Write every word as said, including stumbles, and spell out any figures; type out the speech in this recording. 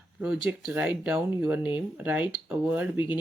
Project: write down your name, write a word beginning.